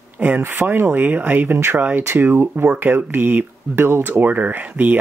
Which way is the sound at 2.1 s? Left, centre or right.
Right.